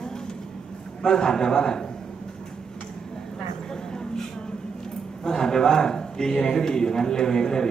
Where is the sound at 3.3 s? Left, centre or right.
Left.